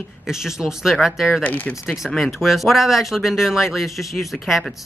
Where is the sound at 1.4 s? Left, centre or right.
Left.